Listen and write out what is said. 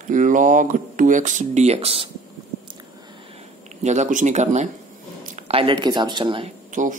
Log 2x dx। ज़्यादा कुछ नहीं करना है, आईलेट के हिसाब से चलना है। तो।